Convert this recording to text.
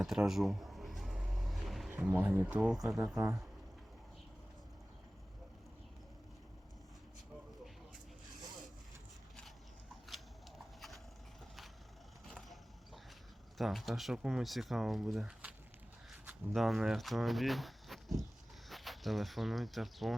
Метражу. Магнітолка така. Так що кому цікаво буде даний автомобіль, телефонуйте по